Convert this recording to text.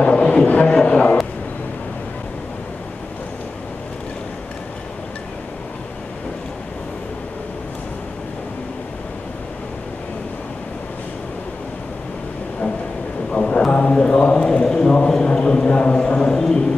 วัดพิจิตรท่านจะกล่าว ความเดือดร้อนให้แก่พี่น้องประชาชนชาวจังหวัดพิจิตร